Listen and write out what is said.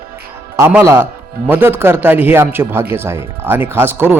आम्हाला मदत करता आली हे आमचे भाग्यच आहे. आणि खास करून.